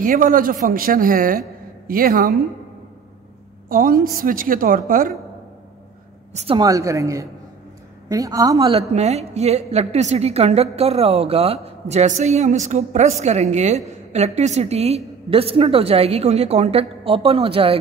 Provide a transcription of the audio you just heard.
ये वाला जो फंक्शन है ये हम ऑन स्विच के तौर पर इस्तेमाल करेंगे, यानी आम हालत में ये इलेक्ट्रिसिटी कंडक्ट कर रहा होगा, जैसे ही हम इसको प्रेस करेंगे इलेक्ट्रिसिटी डिस्कनेक्ट हो जाएगी क्योंकि कॉन्टैक्ट ओपन हो जाएगा।